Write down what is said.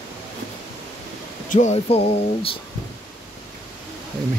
Dry Falls. I'm